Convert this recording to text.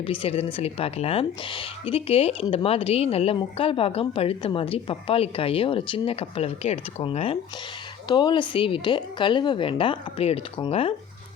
எப்படி செய்கிறதுன்னு சொல்லி பார்க்கலாம். இதுக்கு இந்த மாதிரி நல்ல முக்கால் பாகம் பழுத்த மாதிரி பப்பாளிக்காயை ஒரு சின்ன கப்பளவுக்கு எடுத்துக்கோங்க. தோலை சீவிட்டு கழுவ வேண்டாம், அப்படியே எடுத்துக்கோங்க.